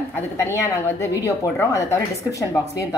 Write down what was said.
அதுக்கு தனியாக நாங்கள் வந்து வீடியோ போடுறோம். அதை தவிர டிஸ்கிரிப்ஷன் பாக்ஸ்லேயும்.